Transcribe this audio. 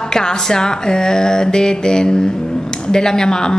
Casa della mia mamma.